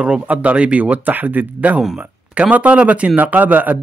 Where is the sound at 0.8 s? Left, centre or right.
Right.